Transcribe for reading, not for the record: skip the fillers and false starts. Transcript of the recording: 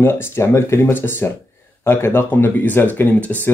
استعمال كلمة السر. هكذا قمنا بإزالة كلمة السر.